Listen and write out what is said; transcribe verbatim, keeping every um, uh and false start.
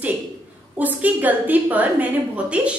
उसकी गलती पर मैंने बहुत ही।